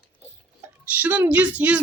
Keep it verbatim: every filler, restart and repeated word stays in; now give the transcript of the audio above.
Şunun yüz, yüz.